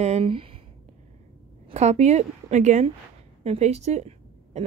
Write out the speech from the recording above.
Then copy it again and paste it. And